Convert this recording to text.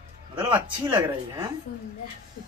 मतलब अच्छी लग रही है। सुंदर।